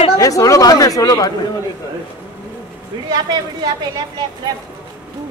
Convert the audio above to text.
ये सोलो बाद में, सोलो बाद में। वीडियो यहाँ पे, वीडियो यहाँ पे, left left left.